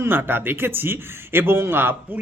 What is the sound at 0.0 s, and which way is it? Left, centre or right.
Speech, right.